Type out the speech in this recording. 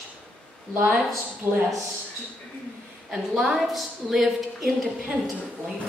lives blessed, and lives lived independently.